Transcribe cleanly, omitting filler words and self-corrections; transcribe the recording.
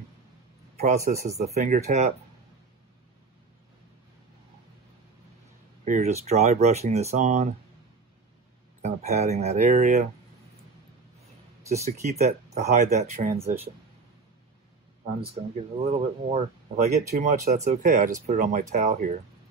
Process is the finger tap. You're just dry brushing this on, kind of patting that area, just to keep that, to hide that transition. I'm just going to get a little bit more. If I get too much, that's okay. I just put it on my towel here.